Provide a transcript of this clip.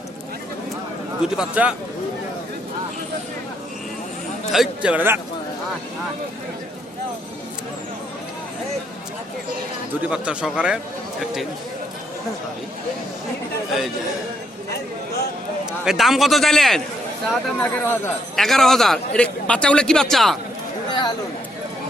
দুটি বাচ্চা। এই যে বেটা, দুটি বাচ্চা সহকারে একটি। এই যে, এর দাম কত চাইলেন? 11,000। এটা বাচ্চাগুলো কি বাচ্চা?